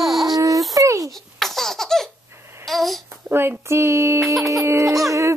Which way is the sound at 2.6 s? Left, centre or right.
Centre.